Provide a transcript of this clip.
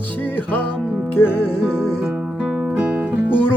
함께.